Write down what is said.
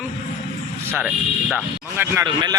సరే దా ముంగటినాడు మెల్ల.